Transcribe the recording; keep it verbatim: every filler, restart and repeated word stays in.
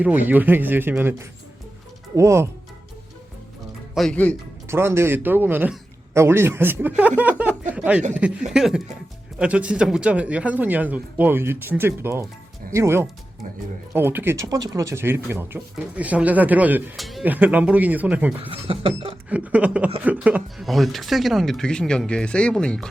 일 호, 이 호 이렇게 지으시면은 우와. 아, 이거 불안한데요? 이거 떨구면은. 아, 올리지 마시고. 아니, 아, 저 진짜 못 잡아. 이거 한 손이야, 한 손. 와, 이거 진짜 이쁘다. 네. 일 호요? 네, 일 호예요. 어, 어떻게 첫 번째 클러치가 제일 이쁘게 나왔죠? 잠깐, 잠깐 데려와줘. 람보르기니 손에 보니까. 아, 특색이라는 게 되게 신기한 게 세이버는 이